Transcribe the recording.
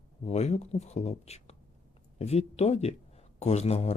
Вигукнув хлопчик. Відтоді кожного.